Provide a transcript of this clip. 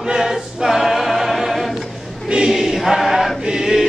Land. Be happy.